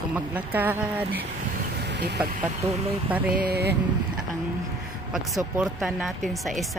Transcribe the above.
Maglakad, ipagpatuloy pa rin ang pagsuporta natin sa isa.